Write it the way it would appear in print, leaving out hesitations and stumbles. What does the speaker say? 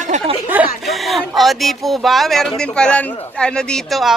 O, di po ba? Meron din palang ano dito, ah,